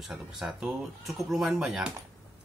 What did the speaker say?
Satu persatu, cukup lumayan banyak.